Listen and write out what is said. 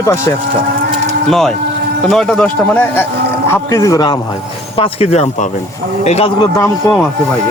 পাশে একটা 9, তো 9টা 10টা মানে হাফ কেজি করে আম হয়, 5 কেজি আম পাবেন। এই গাছগুলোর দাম কম আছে ভাই।